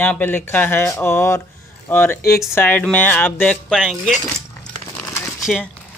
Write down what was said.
यहाँ पे लिखा है और एक साइड में आप देख पाएंगे, देखिए।